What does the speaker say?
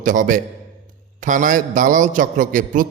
হবে। থানায় দালাল চক্রকে।